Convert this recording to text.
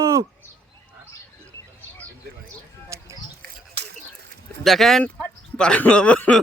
দেখেন বাবু।